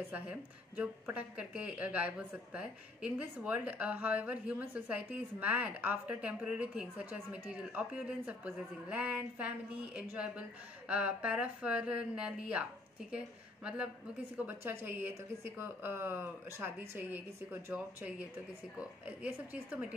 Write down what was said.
जैसा है जो पटक करके गायब हो सकता है। In this world however human society is mad after temporary things such as material opulence of possessing land, family, enjoyable paraphernalia. ठीक है, मतलब किसी को बच्चा चाहिए तो किसी को शादी चाहिए, किसी को जॉब चाहिए तो किसी को ये सब चीज़ तो।